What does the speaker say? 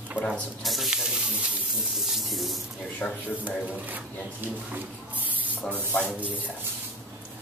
But on September 17, 1862, near Sharpsburg, Maryland, at the Antietam Creek, McClellan finally attacked.